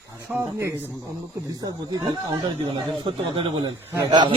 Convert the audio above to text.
সব নিয়ে গেছে। অন্য তো বিচারপতি কাউন্টার দিবেন না, সত্য কথাটা বলেন। আপনি।